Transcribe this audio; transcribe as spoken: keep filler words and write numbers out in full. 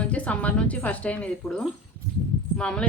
నుంచి సమ్మర్ నుంచి first time ఇది. ఇప్పుడు మామూలుగా.